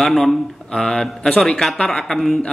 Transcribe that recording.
Lebanon, Qatar akan